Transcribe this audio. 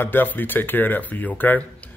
I definitely take care of that for you, okay?